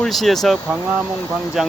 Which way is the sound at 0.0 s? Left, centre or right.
Centre.